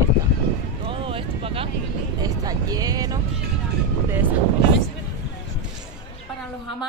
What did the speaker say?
Todo esto para acá está lleno de esas cosas. Para los amantes.